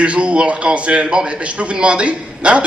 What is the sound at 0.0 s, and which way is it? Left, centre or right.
A man's voice, right.